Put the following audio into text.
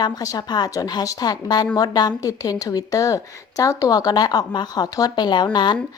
ดำคชาภาจนแฮชแท็กแบนมดดำติดเทรนด์ทวิตเตอร์เจ้าตัวก็ได้ออกมาขอโทษไปแล้วนั้น